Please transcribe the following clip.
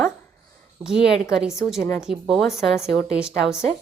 ઘી એડ કરીશું, જેનાથી બહુ જ સરસ એવો ટેસ્ટ આવશે.